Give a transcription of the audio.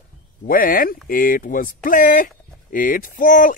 When it was play, it fall.